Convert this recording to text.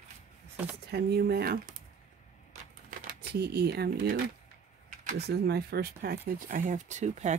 This is Temu Mail. Temu. This is my first package. I have two packages.